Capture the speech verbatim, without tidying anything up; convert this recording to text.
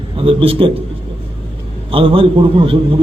அந்த பிஸ்கட் அது மாதிரி கொடுக்கணும்னு சொல்லி முடிவு.